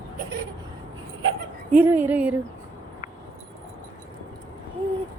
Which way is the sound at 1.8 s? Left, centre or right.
Centre.